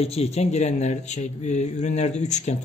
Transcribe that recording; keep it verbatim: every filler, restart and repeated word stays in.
iki iken girenler şey ürünlerde üç iken.